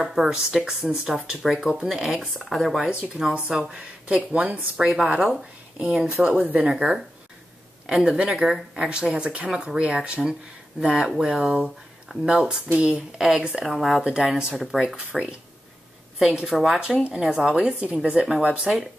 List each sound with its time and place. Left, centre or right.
0.0 s a woman's voice: centre
13.7 s speech: centre
16.8 s speech: centre